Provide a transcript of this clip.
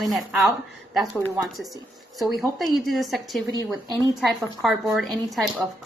It out. That's what we want to see. So we hope that you do this activity with any type of cardboard, any type of